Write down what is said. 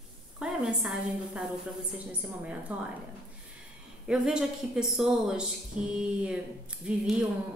Qual é a mensagem do tarô para vocês nesse momento? Olha, eu vejo aqui pessoas que viviam